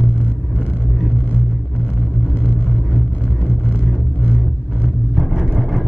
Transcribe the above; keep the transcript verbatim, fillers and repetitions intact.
(no speech)